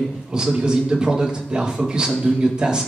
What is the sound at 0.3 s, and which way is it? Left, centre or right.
A man's voice, centre.